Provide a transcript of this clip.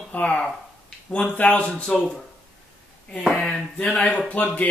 1/1000ths over. And then I have a plug gauge.